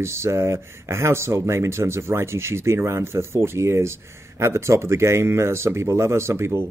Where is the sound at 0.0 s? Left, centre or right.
Right.